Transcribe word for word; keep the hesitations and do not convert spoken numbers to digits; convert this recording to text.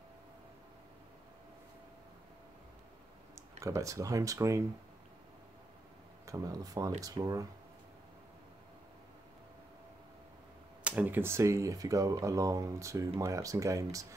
Go back to the home screen, come out of the File Explorer, and you can see if you go along to My Apps and Games,